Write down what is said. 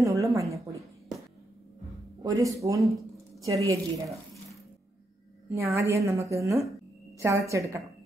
നുള്ളു മഞ്ഞൾപ്പൊടി, 1 സ്പൂൺ ചെറിയ ജീരകം. ഇനി ആദ്യം നമുക്കിതൊന്ന് ചതച്ചെടുക്കണം.